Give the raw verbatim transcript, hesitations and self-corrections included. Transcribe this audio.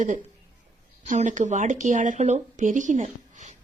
அவனுக்கு வாடிக்கையாளர்களோ பெருகினர்.